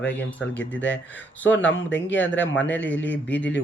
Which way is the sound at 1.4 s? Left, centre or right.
Left.